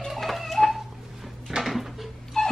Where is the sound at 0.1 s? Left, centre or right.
Centre.